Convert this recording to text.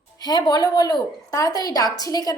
হ্যাঁ বলো বলো, তাড়াতাড়ি ডাকছিলে কেন?